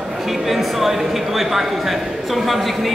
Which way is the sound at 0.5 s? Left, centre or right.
Centre.